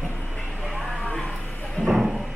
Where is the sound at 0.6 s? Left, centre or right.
Centre.